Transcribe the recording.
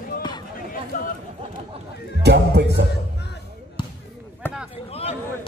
Jumping serve.